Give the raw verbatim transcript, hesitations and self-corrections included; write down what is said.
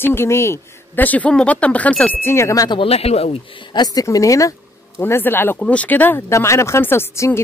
جنيه. ده شيفون مبطن ب خمسة وستين يا جماعة. طب والله حلو قوي. استك من هنا ونزل على كلوش كده، ده معانا ب خمسة وستين جنيه.